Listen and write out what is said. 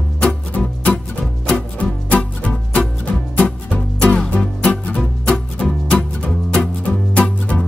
(no speech)